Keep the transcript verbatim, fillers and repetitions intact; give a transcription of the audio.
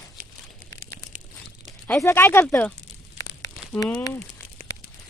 हैसं काय करतं? हम्म.